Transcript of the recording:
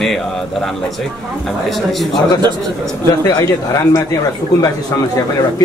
धरानलाई चाहिँ हामीले यसरी जस्तै अहिले धरानमा चाहिँ एउटा सुकुम्बासी समस्या पनि एउटा।